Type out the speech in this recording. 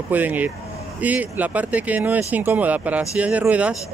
Pueden ir. Y la parte que no es incómoda para las sillas de ruedas.